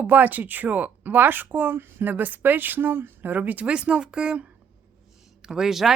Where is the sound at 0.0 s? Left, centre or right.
Right.